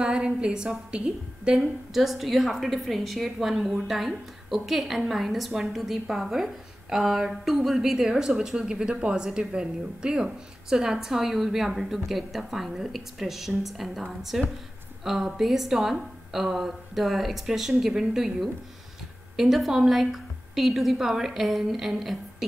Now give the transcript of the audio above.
In place of t, then just you have to differentiate one more time, okay, and minus 1 to the power 2 will be there, so which will give you the positive value. Clear? So that's how you will be able to get the final expressions and the answer based on the expression given to you in the form like t to the power n and ft.